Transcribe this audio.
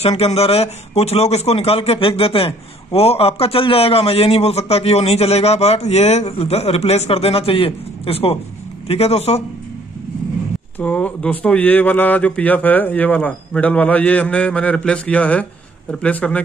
के अंदर है। कुछ लोग इसको निकाल के फेंक देते हैं, वो आपका चल जाएगा, मैं ये नहीं बोल सकता कि वो नहीं चलेगा, बट ये रिप्लेस कर देना चाहिए इसको, ठीक है दोस्तों। तो दोस्तों ये वाला जो पीएफ है, ये वाला मिडल वाला, ये मैंने रिप्लेस किया है। रिप्लेस करने